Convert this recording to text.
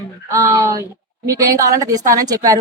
మీకు ఏం కావాలంటే తీస్తానని చెప్పారు.